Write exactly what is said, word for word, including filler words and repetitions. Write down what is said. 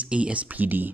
A S P D.